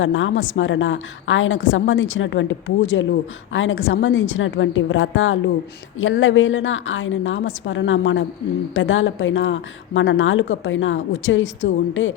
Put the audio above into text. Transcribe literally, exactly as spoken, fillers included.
నామస్మరణ, ఆయనకు సంబంధించినటువంటి పూజలు, ఆయనకు సంబంధించినటువంటి వ్రతాలు, ఎల్లవేళలా ఆయన నామస్మరణ మన పెదాలపైన, మన నాలుక పైన ఉచ్చరిస్తూ ఉంటే.